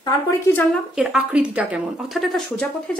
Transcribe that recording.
তারপরে কি জানলাম, এর আকৃতিটা কেমন, অর্থাৎ এটা সোজা পথে।